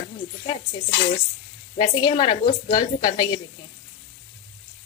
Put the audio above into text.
भुन चुका है अच्छे से गोश्त। वैसे ये हमारा गोश्त गल चुका था, ये देखें।